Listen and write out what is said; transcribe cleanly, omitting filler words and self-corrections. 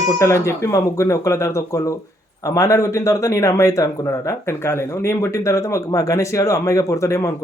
పుట్టాలని చెప్పి మా ముగ్గురిని ఒక్కళ్ళ తర్వాత ఒక్కళ్ళు, మా నాన్న పుట్టిన తర్వాత నేను అమ్మాయి అవుతా అనుకున్నాడట, కానీ కాలేను. నేను పుట్టిన తర్వాత మా గణేష్ గారు అమ్మాయిగా పుడతాడేమో అనుకున్నాను.